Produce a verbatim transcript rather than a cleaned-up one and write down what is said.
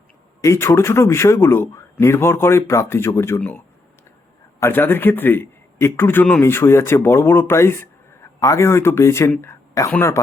এই ছোট ছোট বিষয়গুলো নির্ভর করে প্রাপ্তিযোগের জন্য। আর যাদের ক্ষেত্রে একটুর জন্য মিস হয়ে যাচ্ছে বড় বড় প্রাইজ, আগে হয়তো পেয়েছেন, এখন আর।